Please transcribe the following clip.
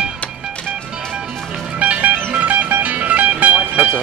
That's a